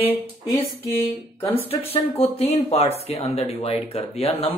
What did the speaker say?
इसकी कंस्ट्रक्शन को तीन पार्ट्स के अंदर डिवाइड कर दिया।